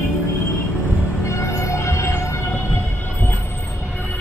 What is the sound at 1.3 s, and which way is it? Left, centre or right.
Music, left.